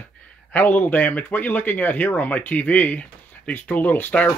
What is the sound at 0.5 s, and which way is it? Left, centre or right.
Speech, left.